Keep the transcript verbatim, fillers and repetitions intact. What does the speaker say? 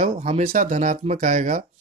वो हमेशा धनात्मक आएगा।